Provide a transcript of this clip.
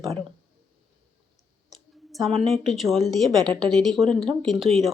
পারো। সামান্য একটু জল দিয়ে ব্যাটারটা রেডি করে নিলাম, কিন্তু এইরকম।